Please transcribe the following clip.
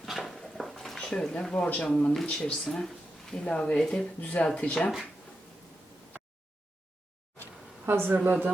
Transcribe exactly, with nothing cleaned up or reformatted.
Şöyle borcamımın içerisine ilave edip düzelteceğim. Hazırladım.